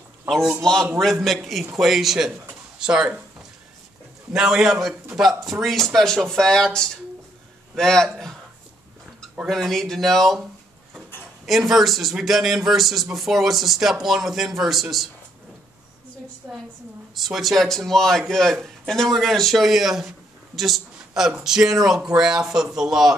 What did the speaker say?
A logarithmic equation. Sorry. Now we have about three special facts that we're going to need to know. Inverses. We've done inverses before. What's the step one with inverses? Switch the X and Y. Switch X and Y. Good. And then we're going to show you just a general graph of the log.